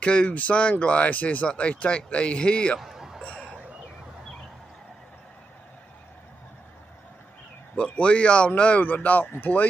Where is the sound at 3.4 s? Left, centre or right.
Centre.